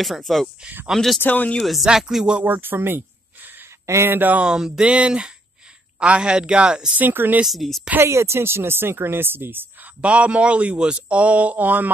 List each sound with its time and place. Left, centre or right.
0.2 s a woman's voice: centre
1.2 s speech: left
1.6 s a woman's voice: centre
1.9 s a sound: centre
2.4 s speech: right
3.8 s speech: right
4.1 s speech: right
4.4 s a sound: centre
4.8 s speech: right
7.0 s speech: right
7.4 s a woman's voice: centre
8.0 s speech: right
10.0 s speech: right